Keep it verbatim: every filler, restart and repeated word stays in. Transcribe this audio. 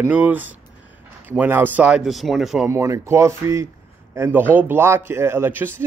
News. Went outside this morning for a morning coffee, and the whole block, uh, electricity.